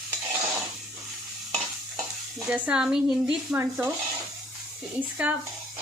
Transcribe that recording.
जसं आम्ही हिंदीत म्हणतो की इसका.